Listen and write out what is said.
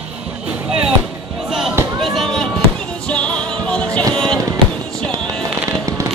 Yeah, yes, I'm good time, all the time, good time.